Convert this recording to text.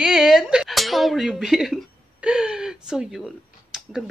How are you been? So yun. Ganda.